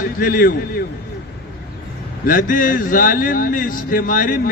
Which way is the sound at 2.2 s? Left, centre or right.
Left.